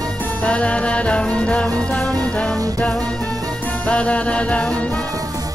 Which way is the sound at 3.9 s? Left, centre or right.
Centre.